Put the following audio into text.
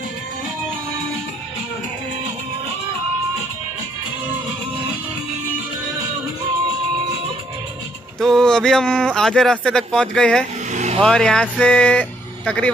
तो अभी हम आधे रास्ते तक पहुंच गए हैं और यहाँ से तकरीबन।